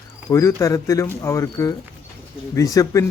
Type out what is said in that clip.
ഒരു തരത്തിലും അവർക്ക് വിശപ്പിന്റെ.